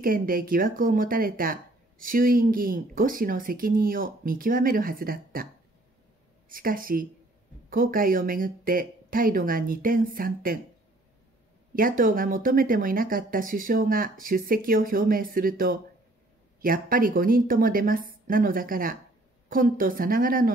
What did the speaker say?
件で疑惑を持たれた衆院議員5氏の責任を見極めるはずだった。しかし、公開をめぐって態度が二転三転。野党が求めてもいなかった首相が出席を表明すると、やっぱり5人とも出ますなのだから、コントさながらの。